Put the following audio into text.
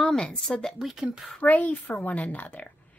So that we can pray for one another.